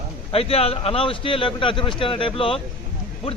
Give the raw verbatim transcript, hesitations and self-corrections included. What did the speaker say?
అయితే అనావృష్టి లేకుంటే అతివృష్టి అనే టైప్లో. పూర్తి.